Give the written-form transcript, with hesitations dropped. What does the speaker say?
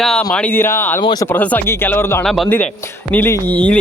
ಮಾಡಿದ್ದೀರಾ, almost process ಆಗಿ ಕೆಲವರದ್ದು ಹಣ ಬಂದಿದೆ. ಇಲ್ಲಿ.